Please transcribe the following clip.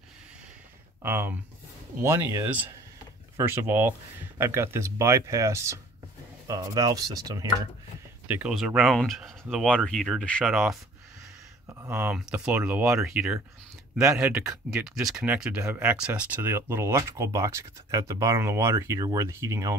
One is, first of all, I've got this bypass valve system here that goes around the water heater to shut off the flow to the water heater. That had to get disconnected to have access to the little electrical box at the bottom of the water heater where the heating element.